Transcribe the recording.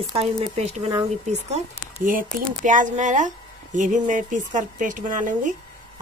इसका भी मैं पेस्ट बनाऊंगी पीस कर। ये है 3 प्याज मेरा, ये भी मैं पीस कर पेस्ट बना लूंगी।